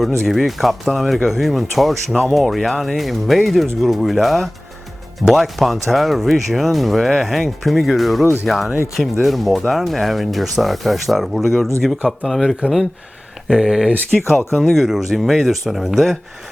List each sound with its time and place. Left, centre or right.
0.0 s speech: centre
8.2 s speech: left
8.4 s speech: centre
12.6 s speech: right
13.5 s speech: centre